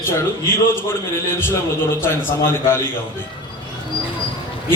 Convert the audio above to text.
ఈ రోజు కూడా మీరు వెళ్ళి యెరూషలేములో చూడొచ్చు, ఆయన సమాధి ఖాళీగా ఉంది.